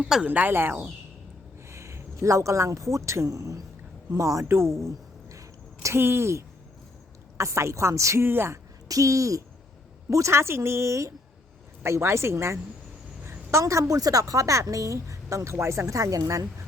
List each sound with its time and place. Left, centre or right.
0.3 s speech: right
1.7 s a woman's voice: right
4.4 s a sound: right
6.0 s a woman's voice: right
8.2 s a woman's voice: right
8.9 s a woman's voice: right